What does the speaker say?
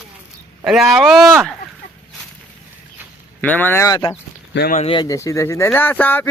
અરે આવો, મહેમાન આવ્યા હતા, મહેમાન વ્યાજ જાય સીધા સીધા. એટલે આ ચા.